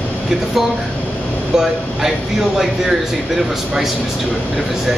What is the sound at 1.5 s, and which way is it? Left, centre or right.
Speech, centre.